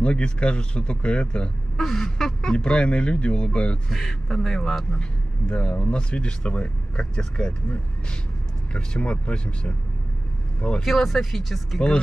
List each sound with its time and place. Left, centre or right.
0.0 s speech: left
1.8 s duck: centre
2.5 s speech: centre
3.9 s speech: centre
10.8 s speech: centre